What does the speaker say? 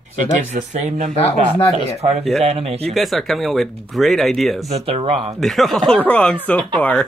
So It gives the same number of dots. That was not it. That was part of his animation. You guys are coming up with great ideas. But they're wrong. They're all wrong so far.